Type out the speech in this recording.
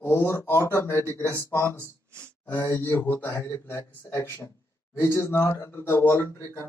और automatic response ये होता है reflex action, which is not under the voluntary।